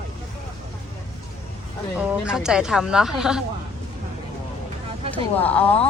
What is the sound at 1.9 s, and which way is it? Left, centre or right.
Speech, centre.